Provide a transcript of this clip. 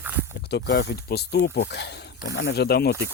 Як то кажуть, поступок. У мене вже давно ті.